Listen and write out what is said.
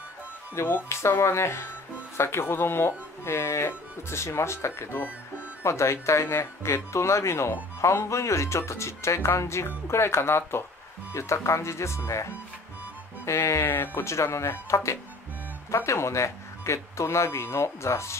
で、大きさはね、先ほども、映しましたけど、まあ大体ね、ゲットナビの半分よりちょっとちっちゃい感じぐらいかなといった感じですね。こちらのね、縦もね、ゲットナビの雑誌。